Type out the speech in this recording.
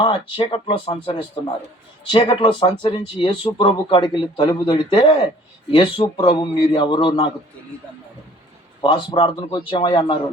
చీకట్లో సంచరిస్తున్నారు. చీకట్లో సంచరించి యేసు ప్రభు కాడికి వెళ్ళి తలుపు తడితే యేసు ప్రభు మీరు ఎవరో నాకు తెలియదు అన్నాడు. ఉపవాస ప్రార్థనకు వచ్చామయ్యా అన్నారు.